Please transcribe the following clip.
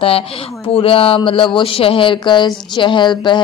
है पूरा, मतलब वो शहर का चहल पहल।